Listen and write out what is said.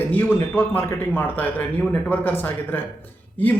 ನೀವು network marketing ಮಾಡ್ತಾ ಇದ್ರೆ, ನೀವು ನೆಟ್ವರ್ಕರ್ಸ್ ಆಗಿದ್ರೆ ಈ